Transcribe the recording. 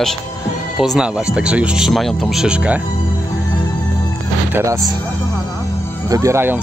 Też poznawać, także już trzymają tą szyszkę. I teraz wybierają.